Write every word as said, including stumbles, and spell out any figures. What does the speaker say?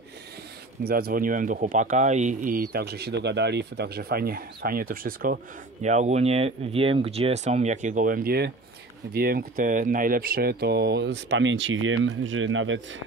Zadzwoniłem do chłopaka i, i także się dogadali, także fajnie, fajnie to wszystko. Ja ogólnie wiem, gdzie są jakie gołębie. Wiem te najlepsze, to z pamięci wiem, że nawet.